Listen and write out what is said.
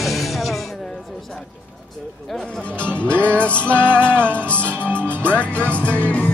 How about one of those or something? Listless breakfast table.